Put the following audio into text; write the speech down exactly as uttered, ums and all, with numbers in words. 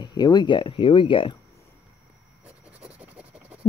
Here we go. Here we go.